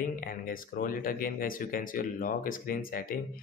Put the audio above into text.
And guys, scroll it again, guys, you can see your lock screen setting.